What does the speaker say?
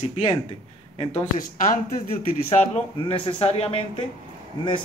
Recipiente. Entonces, antes de utilizarlo, necesariamente.